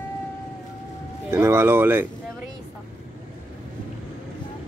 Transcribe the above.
Tiene valor, De brisa.